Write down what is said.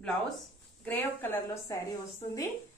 Blouse grey colour లో శారీ వస్తుంది.